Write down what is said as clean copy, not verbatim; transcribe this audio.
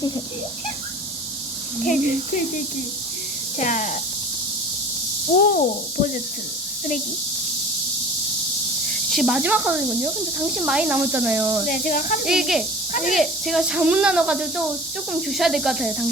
개, 개, 개, 개. 자, 오, 버제트. 쓰레기. 지금 마지막 카드군요. 근데 당신 많이 남았잖아요. 네, 제가 카드 이게 제가 잘못 나눠가지고 또 조금 주셔야 될 것 같아요. 당신.